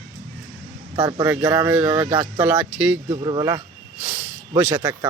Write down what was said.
তারপরে গ্রামে এইভাবে গাছতলা ঠিক দুপুরবেলা বসে থাকতাম।